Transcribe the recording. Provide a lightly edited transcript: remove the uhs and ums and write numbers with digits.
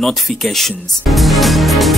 Notifications.